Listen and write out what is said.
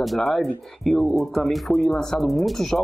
Drive e também foi lançado muitos jogos.